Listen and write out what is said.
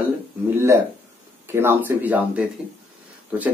Miller के नाम से भी जानते थे। तो चलिए।